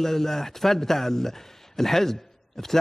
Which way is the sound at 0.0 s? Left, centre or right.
Centre.